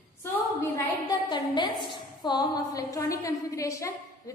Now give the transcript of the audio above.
So we write the condensed form of electronic configuration.